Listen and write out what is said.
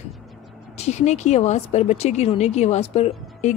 चीखने की आवाज़ पर, बच्चे की रोने की आवाज़ पर एक।